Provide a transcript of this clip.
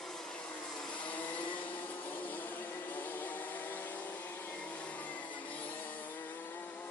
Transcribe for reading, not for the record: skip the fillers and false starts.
(no speech)